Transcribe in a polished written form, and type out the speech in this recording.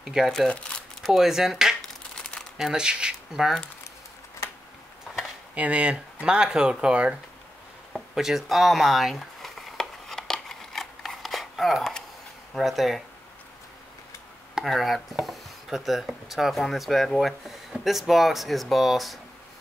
You got the poison and the burn. And then my code card, which is all mine. Oh, right there. Alright, put the top on this bad boy. This box is boss.